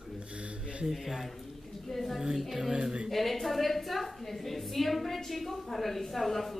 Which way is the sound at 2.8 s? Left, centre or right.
Right.